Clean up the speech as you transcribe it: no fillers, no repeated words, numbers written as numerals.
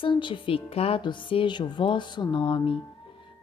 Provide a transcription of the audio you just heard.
Santificado seja o vosso nome.